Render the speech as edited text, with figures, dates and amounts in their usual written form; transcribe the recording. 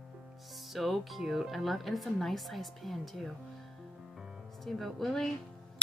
So cute. I love, and it's a nice size pin too. Steamboat Willie.